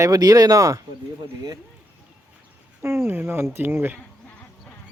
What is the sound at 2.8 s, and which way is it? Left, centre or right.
Speech, right.